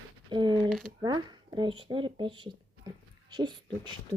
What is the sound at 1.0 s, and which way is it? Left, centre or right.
Speech, centre.